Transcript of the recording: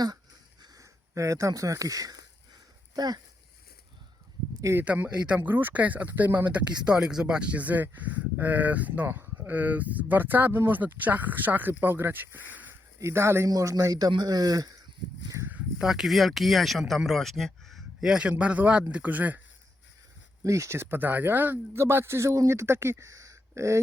Tam są jakieś te. I tam gruszka jest, a tutaj mamy taki stolik, zobaczcie, no, z warcaby można szachy pograć i dalej można, i tam taki wielki jesion tam rośnie. Jesion bardzo ładny, tylko że liście spadają. A zobaczcie, że u mnie to taki.